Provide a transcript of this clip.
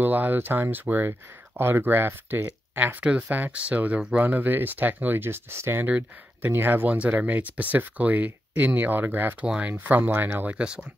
A lot of the times where autographed it after the fact, so the run of it is technically just the standard. Then you have ones that are made specifically in the autographed line from Lionel, like this one.